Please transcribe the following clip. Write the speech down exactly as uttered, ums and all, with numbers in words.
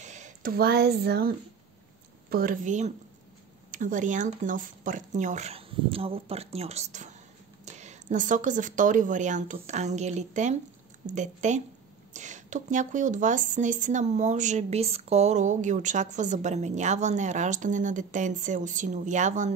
Това е за първи вариант нов партньор, ново партньорство. Насока за втори вариант от ангелите – дете. Тук някои от вас наистина може би скоро ги очаква забременяване, раждане на детенце, осиновяване.